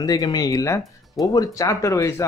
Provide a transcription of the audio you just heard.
சந்தேகமே இல்லை. ஒவ்வொரு சாப்டர் வைஸாக.